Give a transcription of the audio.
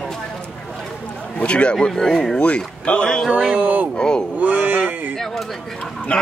What you got? What, oh, wee. Oh, wee. That wasn't good.